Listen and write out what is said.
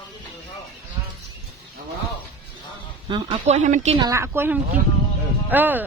เอากล้วยให้มันกินเอาละ เอากล้วยให้มันกิน เออ